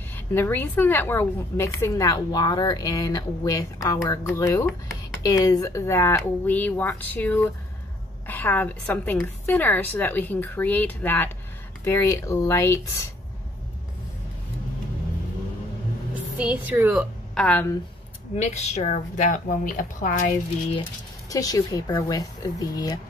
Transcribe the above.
And the reason that we're mixing that water in with our glue is that we want to have something thinner so that we can create that very light see-through mixture that when we apply the tissue paper with the